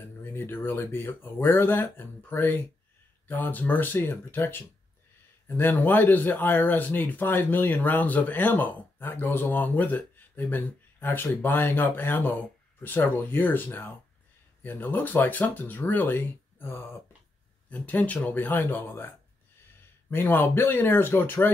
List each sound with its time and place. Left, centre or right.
0.2 s speech: left